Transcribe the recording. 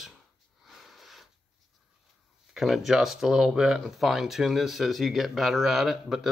Can adjust a little bit and fine tune this as you get better at it, but